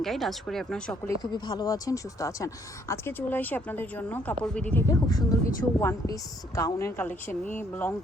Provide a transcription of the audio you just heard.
Guide. আশা করি আপনারা সকলেই খুবই ভালো আছেন, সুস্থ আছেন। আজকে চলে আসি আপনাদের জন্য কাপড় বিডি থেকে খুব সুন্দর কিছু ওয়ান পিস গাউনের কালেকশন নিয়ে, লং।